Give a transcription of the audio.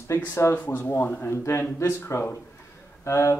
Big Self was one, and then this crowd.